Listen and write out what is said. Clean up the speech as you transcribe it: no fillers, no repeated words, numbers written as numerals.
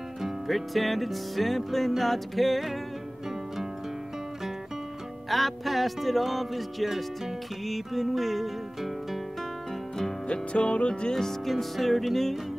Pretended simply not to care. I passed it off as just in keeping with the total disconcertingness.